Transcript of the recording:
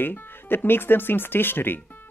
That makes them seem stationary.